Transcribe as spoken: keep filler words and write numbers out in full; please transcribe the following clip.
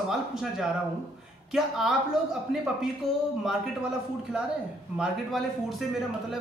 सवाल पूछना चाह रहा हूँ, क्या आप लोग अपने पपी को मार्केट वाला फूड खिला रहे हैं? मार्केट वाले फूड से मेरा मतलब।